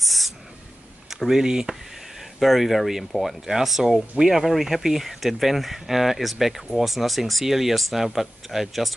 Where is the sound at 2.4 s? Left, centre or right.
Centre.